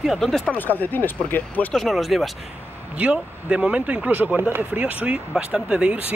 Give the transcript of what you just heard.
Tío, ¿dónde están los calcetines? Porque puestos no los llevas. Yo, de momento, incluso cuando hace frío, soy bastante de ir